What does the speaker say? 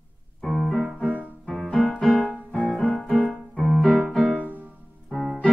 (no speech)